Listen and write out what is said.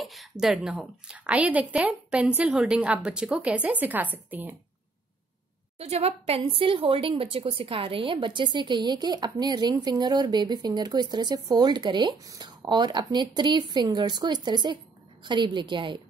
दर्द ना हो। आइए देखते हैं पेंसिल होल्डिंग आप बच्चे को कैसे सिखा सकती हैं। तो जब आप पेंसिल होल्डिंग बच्चे को सिखा रही हैं, बच्चे से कहिए कि अपने रिंग फिंगर और बेबी फिंगर को इस तरह से फोल्ड करे और अपने 3 फिंगर्स को इस तरह से करीब लेके आए।